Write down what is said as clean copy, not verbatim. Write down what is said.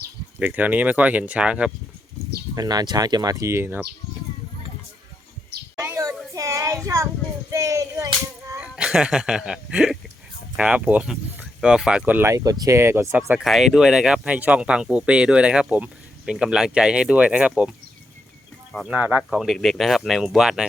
เด็กแถวนี้ไม่ค่อยเห็นช้างครับ นานๆช้างจะมาทีนะครับ กดแชร์ให้ช่องปูเป้ด้วยนะคะ ครับผมก็ฝากกดไลค์กดแชร์กด Subscribe ด้วยนะครับ ให้ช่องพังปูเป้ด้วยนะครับ ผมเป็นกำลังใจให้ด้วยนะครับ ผม ความน่ารักของเด็กๆนะครับ ในหมู่บ้านนะ